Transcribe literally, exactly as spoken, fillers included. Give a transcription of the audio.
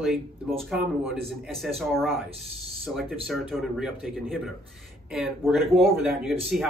The most common one is an S S R I, selective serotonin reuptake inhibitor. And we're gonna go over that and you're gonna see how